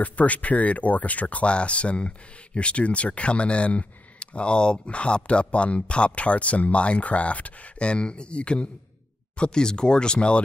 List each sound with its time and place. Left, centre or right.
0.0 s speech: left